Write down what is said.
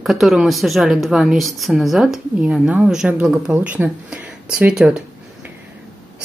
Которую мы сажали 2 месяца назад, и она уже благополучно цветет.